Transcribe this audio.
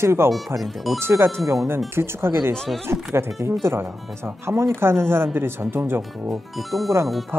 57과 58인데 57 같은 경우는 길쭉하게 돼 있어서 잡기가 되게 힘들어요. 그래서 하모니카 하는 사람들이 전통적으로 이 동그란 58